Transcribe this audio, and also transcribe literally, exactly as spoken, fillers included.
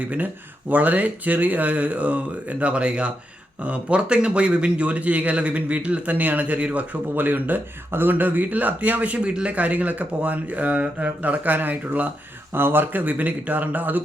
വിപിന് വളരെ ചെറിയ, എന്താ പറയുക, പുറത്തെങ്ങും പോയി വിപിൻ ജോലി ചെയ്യുകയല്ല. വിപിൻ വീട്ടിൽ തന്നെയാണ്, ചെറിയൊരു വർക്ക്ഷോപ്പ് പോലെയുണ്ട്. അതുകൊണ്ട് വീട്ടിൽ അത്യാവശ്യം വീട്ടിലെ കാര്യങ്ങളൊക്കെ പോകാൻ നടക്കാനായിട്ടുള്ള വർക്ക് വിപിന് കിട്ടാറുണ്ട്. അത്.